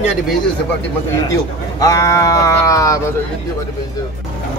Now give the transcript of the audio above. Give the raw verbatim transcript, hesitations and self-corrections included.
Ni ada beza sebab dia masuk YouTube. Ah, masuk YouTube ada beza.